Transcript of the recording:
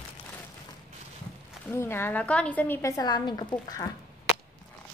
นี่นะ แล้วก็อันนี้จะมีเป็นสไลม์1กระปุกค่ะ